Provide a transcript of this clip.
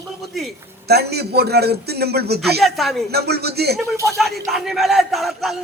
புத்தி. தண்ணி போட்டு நடக்கிறது நிம்பிள் புத்தி. ஐயா சாமி. நம்பிள் புத்தி. நிம்பிள் போட்டாடி தண்ணி மேல தல தல.